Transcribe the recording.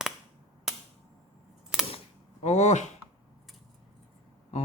โอ้ย